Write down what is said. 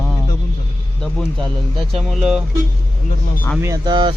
दबून चालेल. दबून चालेल. त्याच्यामुळं आम्ही आता.